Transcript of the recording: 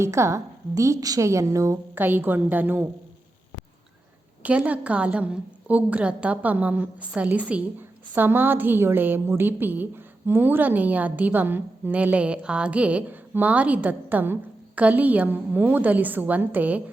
ಬಳಿಕ ದೀಕ್ಷೆಯನ್ನು ಕೈಗೊಂಡನು. ಕೆಲಕಾಲಂ ಉಗ್ರತಪಮಂ ಸಲಿಸಿ ಸಮಾಧಿಯೊಳೆ ಮುಡಿಪಿ ಮೂರನೆಯ ದಿವಂ ನೆಲೆ ಆಗೆ ಮಾರಿದತ್ತಂ ಕಲಿಯಂ ಮೂದಲಿಸುವಂತೆ.